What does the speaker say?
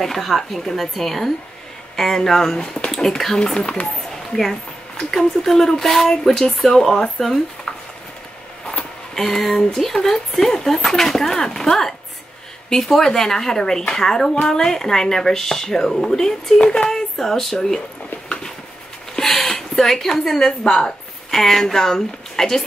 Like the hot pink and the tan. And it comes with this, yes, it comes with a little bag, which is so awesome. And yeah, that's it. That's what I got. But before then, I had already had a wallet and I never showed it to you guys, so I'll show you. So it comes in this box, and I just